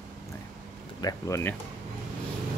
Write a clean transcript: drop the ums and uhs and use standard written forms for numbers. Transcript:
Này, rất đẹp luôn nhé.